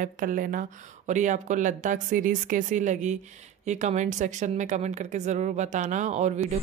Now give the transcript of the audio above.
कर लेना। और ये आपको लद्दाख सीरीज़ कैसी लगी ये कमेंट सेक्शन में कमेंट करके ज़रूर बताना। और वीडियो।